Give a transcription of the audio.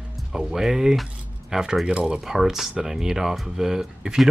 away after I get all the parts that I need off of it. If you